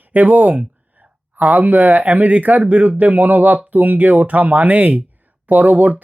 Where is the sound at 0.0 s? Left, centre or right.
Right.